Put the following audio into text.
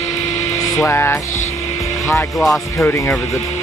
slash high gloss coating over the